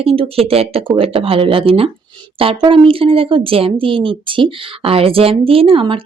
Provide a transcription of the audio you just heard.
কিন্তু খেতে খুব একটা ভালো লাগে না। তারপর আমি এখানে দেখো জ্যাম দিয়ে নিচ্ছি। আর জ্যাম দিয়ে না আমার।